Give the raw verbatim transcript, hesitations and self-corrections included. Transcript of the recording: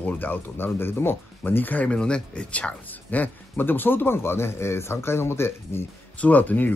ゴロでアウトになるんだけども、まあ、にかいめのね、チャンス。ね。まあ、でもソフトバンクはね、えー、さんかいの表にツーアウトに塁。